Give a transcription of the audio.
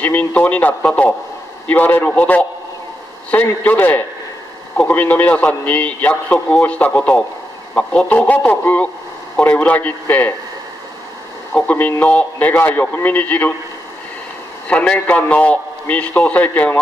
自民党になったと言われるほど、選挙で国民の皆さんに約束をしたこと、ことごとくこれ裏切って国民の願いを踏みにじる。3年間の民主党政権は。